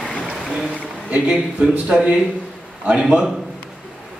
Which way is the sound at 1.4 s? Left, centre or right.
Centre.